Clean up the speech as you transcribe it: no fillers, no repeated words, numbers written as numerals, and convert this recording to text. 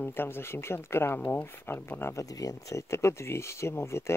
Mi tam z 80 gramów, albo nawet więcej. Tego 200, mówię, to.